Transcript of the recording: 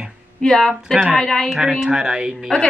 Yeah, the tie-dye green. Kind of tie-dye neon.